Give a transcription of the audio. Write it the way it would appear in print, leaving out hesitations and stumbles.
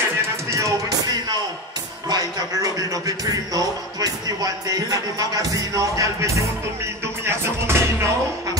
You know see how we clean now. Right, I'm rubbing up the cream now. 21 days in the magazine now. Girl, when you to me, I say me now.